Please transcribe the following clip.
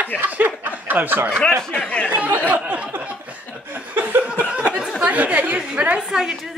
I'm sorry. Crush your head. It's funny that you, when I saw you do